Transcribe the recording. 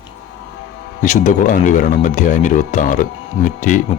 വിശുദ്ധ ഖുർആൻ വിവരണം അധ്യായം 26, 100.